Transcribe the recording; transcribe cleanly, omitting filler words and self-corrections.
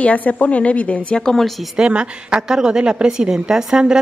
Se pone en evidencia cómo el sistema, a cargo de la presidenta Sandra.